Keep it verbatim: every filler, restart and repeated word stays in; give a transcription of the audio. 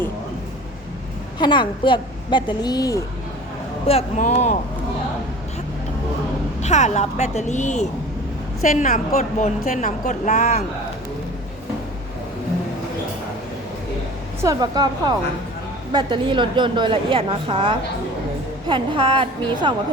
ผนังเปลือกแบตเตอรี่ เปลือกหม้อ ฐานรับแบตเตอรี่ เส้นน้ำกรดบน เส้นน้ำกรดล่าง ส่วนประกอบของแบตเตอรี่รถยนต์โดยละเอียดนะคะ แผ่นธาตุมีสองประเภท